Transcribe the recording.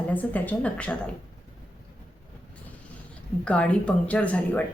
झाल्याचं त्याच्या लक्षात आलं. गाडी पंक्चर झाली वाटतं.